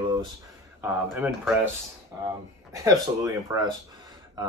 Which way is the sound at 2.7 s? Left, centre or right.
Centre.